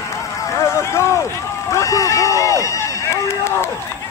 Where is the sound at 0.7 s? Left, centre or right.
Left.